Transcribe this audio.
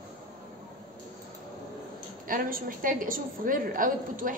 أنا مش محتاج أشوف غير output واحد.